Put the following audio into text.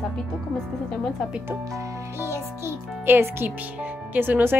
Sapito, ¿cómo es que se llama el sapito? Y Skippy. Skippy, que es uno se